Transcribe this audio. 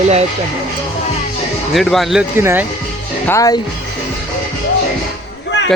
आहेत का नीट बांधलेत की नाही? हाय.